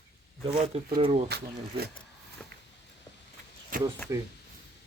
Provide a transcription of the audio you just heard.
Давати прирост, вони вже рости.